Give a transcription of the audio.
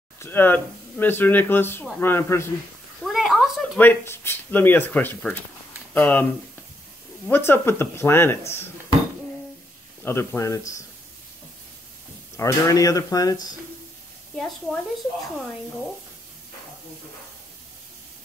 Mr. Nicholas, What? Ryan Person. Well, they also Wait, let me ask a question first. What's up with the planets? Other planets. Are there any other planets? Yes, one is a triangle.